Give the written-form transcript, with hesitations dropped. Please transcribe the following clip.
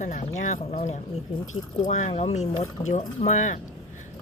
สนามหญ้าของเราเนี่ยมีพื้นที่กว้างแล้วมีมดเยอะมาก